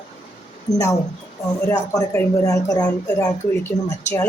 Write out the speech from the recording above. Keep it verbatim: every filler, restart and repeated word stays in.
ഉണ്ടാവും. ഒരാ കുറേ കഴിയുമ്പോൾ ഒരാൾക്ക് ഒരാൾ ഒരാൾക്ക് വിളിക്കണം, മറ്റേയാൾ.